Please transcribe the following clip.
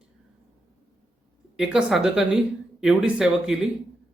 एका साधकांनी एवढी सेवा केली.